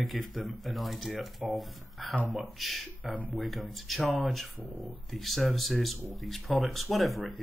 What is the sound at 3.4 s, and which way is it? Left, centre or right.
Speech, centre.